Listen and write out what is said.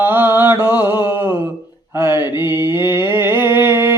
ಮಾಡೋ ಹರಿಯೇ.